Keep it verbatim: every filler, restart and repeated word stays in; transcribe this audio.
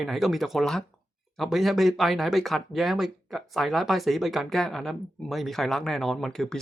ไหนก็มีแต่คนรักครับไม่ใช่ไปไปไหนไปขัดแย้งไปใส่ร้ายป้ายสีไปกลั่นแกล้งอันนั้นไม่มีใครรักแน่นอนมันคือปี